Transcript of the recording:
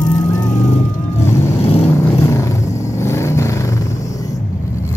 (no speech)